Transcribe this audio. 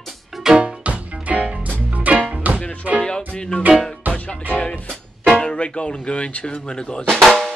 We're going to try the opening of I Shot the Sheriff, another Red, Gold and Green tune when the guys.